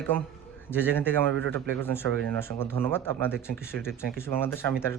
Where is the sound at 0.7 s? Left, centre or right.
Centre.